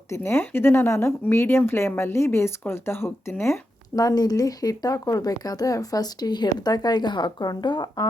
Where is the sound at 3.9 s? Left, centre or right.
Left.